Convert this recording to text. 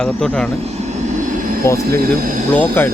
അകത്തോട്ടാണ് hostel. ഇത് ബ്ലോക്കായിട്ട്.